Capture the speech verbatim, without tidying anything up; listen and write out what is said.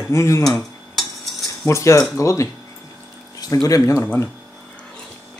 Ну, не знаю. Может, я голодный? Честно говоря, мне нормально.